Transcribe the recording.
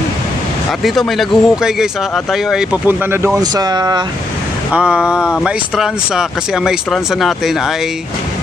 At dito may naghuhukay guys, at tayo ay pupunta na doon sa maestranza kasi ang maestranza natin ay